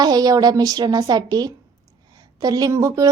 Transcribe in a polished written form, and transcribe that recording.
आहे एवढ्या मिश्रणासाठी. तर लिंबू पिळून.